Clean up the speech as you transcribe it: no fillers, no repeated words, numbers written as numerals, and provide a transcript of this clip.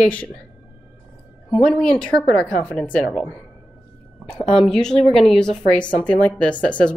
When we interpret our confidence interval, usually we're going to use a phrase something like this that says